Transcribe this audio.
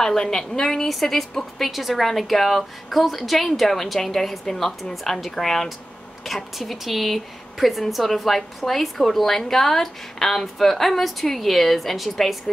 By Lynette Noni. So this book features around a girl called Jane Doe, and Jane Doe has been locked in this underground captivity prison sort of like place called Lengard for almost 2 years, and she's basically